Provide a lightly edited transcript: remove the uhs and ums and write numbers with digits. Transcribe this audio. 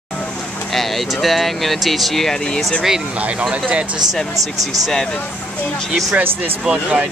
Hey, today I'm going to teach you how to use a reading light on a Delta 767. You press this button right